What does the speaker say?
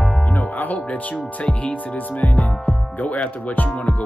You know, I hope that you take heed to this, man, and go after what you want to go.